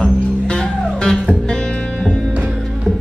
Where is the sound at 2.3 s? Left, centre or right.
Right.